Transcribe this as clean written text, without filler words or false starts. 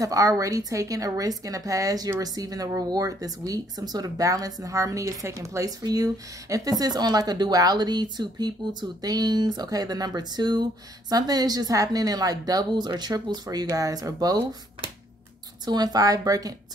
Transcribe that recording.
Have already taken a risk in the past. You're receiving the reward this week. Some sort of balance and harmony is taking place for you. Emphasis on like a duality, two people, two things. Okay, the number 2. Something is just happening in like doubles or triples for you guys, or both. 2 and 5 breaking.